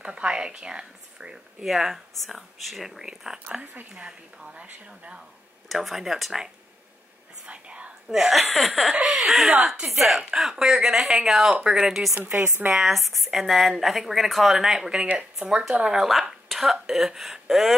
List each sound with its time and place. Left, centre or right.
0.0 s speech: right
1.7 s a woman's voice: centre
4.6 s speech: right
5.7 s speech: centre
7.4 s speech: right
8.1 s a woman's voice: centre
12.2 s speech: right
12.6 s speech: centre
16.0 s speech: centre
16.5 s a sound: centre
16.8 s speech: centre